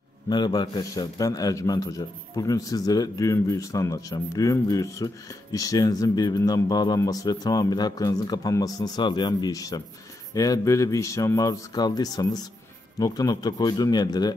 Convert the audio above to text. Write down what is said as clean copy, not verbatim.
Merhaba arkadaşlar, ben Ercüment Hoca. Bugün sizlere düğüm büyüsünü anlatacağım. Düğüm büyüsü işlerinizin birbirinden bağlanması ve tamamıyla haklarınızın kapanmasını sağlayan bir işlem. Eğer böyle bir işleme maruz kaldıysanız nokta nokta koyduğum yerlere